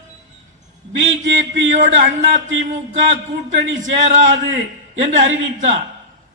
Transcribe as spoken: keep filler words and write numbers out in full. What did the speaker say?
பிஜேபியோடு அண்ணா திமுக கூட்டணி சேராது என்று அறிவித்தார்.